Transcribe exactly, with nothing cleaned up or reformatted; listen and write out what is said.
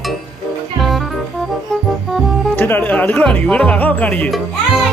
അച്ഛന്റെ അടുക്കള കാണിക്കും, വീട് അകമൊക്കെ കാണിക്കും.